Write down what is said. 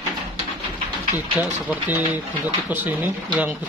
Tidak seperti buntut tikus ini yang